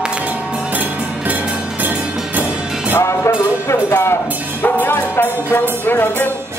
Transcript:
啊，这轮正大，中央三乡联合军。